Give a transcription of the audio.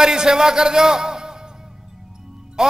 री सेवा करजो।